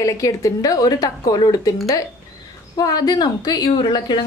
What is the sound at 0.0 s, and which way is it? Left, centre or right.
Speech, left.